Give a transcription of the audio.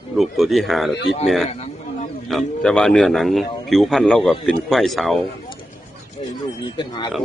ลูกตัวที่ห้าแล้วติดแม่ครับ แต่ว่าเนื้อหนังผิวพรรณเราก็เป็นควายสาว ลูกมีปัญหา